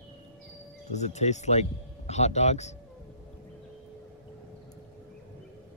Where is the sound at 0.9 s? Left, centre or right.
Left.